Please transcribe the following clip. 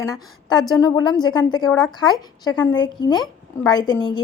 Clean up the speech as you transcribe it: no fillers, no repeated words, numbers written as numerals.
না। তার জন্য বললাম যেখান থেকে ওরা খায় সেখান থেকে কিনে বাড়িতে নিয়ে গিয়ে।